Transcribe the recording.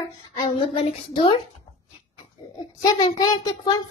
I will knock the next door. 7, can I take one?